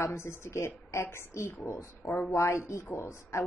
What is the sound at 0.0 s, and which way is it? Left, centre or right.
A woman's voice, left.